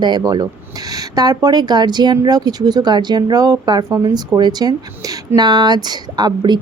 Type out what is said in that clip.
দেয় বলো? তারপরে গার্জিয়ানরাও, কিছু কিছু গার্জিয়ানরাও পারফরমেন্স করেছেন, নাচ, আবৃত্তি।